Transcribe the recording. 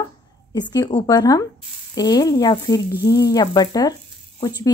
इसके ऊपर हम तेल या फिर घी या बटर कुछ भी।